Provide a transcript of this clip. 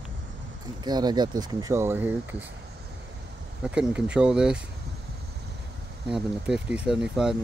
Thank God I got this controller here, because I couldn't control this. Having the 50, 75, and